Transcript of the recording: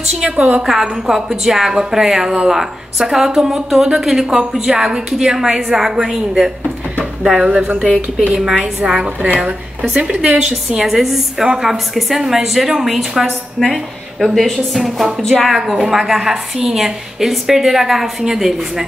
Eu tinha colocado um copo de água pra ela lá, só que ela tomou todo aquele copo de água e queria mais água ainda. Daí eu levantei aqui, peguei mais água pra ela. Eu sempre deixo assim, às vezes eu acabo esquecendo, mas geralmente quase, né? Eu deixo assim um copo de água, uma garrafinha. Eles perderam a garrafinha deles, né?